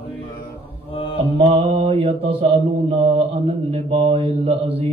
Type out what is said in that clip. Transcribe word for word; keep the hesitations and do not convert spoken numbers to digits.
अम्मा यतसअलूना अनिन निबाइल।